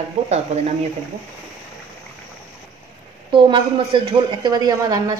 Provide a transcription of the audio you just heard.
রাখবো, তারপরে নামিয়ে ফেলবো। তো মাগুর মাছের ঝোল একেবারেই আমার রান্না।